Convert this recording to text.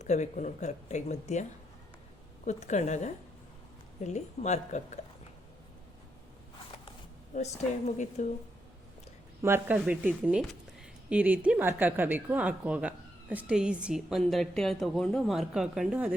ಕುತ್ಕೋಬೇಕು ನೋಡಿ ಕರೆಕ್ಟಾಗಿ ಮಧ್ಯ ಕುತ್ಕೊಂಡಾಗ ಇಲ್ಲಿ ಮಾರ್ಕ್ ಹಾಕ ಅಷ್ಟೇ, ಮುಗೀತು. ಮಾರ್ಕ್ ಹಾಕಿಬಿಟ್ಟಿದ್ದೀನಿ. ಈ ರೀತಿ ಮಾರ್ಕ್ ಹಾಕಬೇಕು ಹಾಕುವಾಗ ಅಷ್ಟೇ ಈಸಿ. ಒಂದು ರಟ್ಟೆ ತೊಗೊಂಡು ಮಾರ್ಕ್ ಹಾಕೊಂಡು ಅದಕ್ಕೆ.